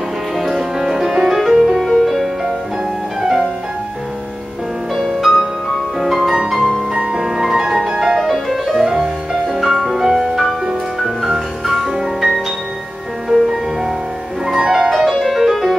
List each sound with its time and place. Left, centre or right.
0.4 s music: centre
1.9 s music: centre
2.1 s music: centre
5.0 s music: centre
8.2 s music: centre
9.5 s music: centre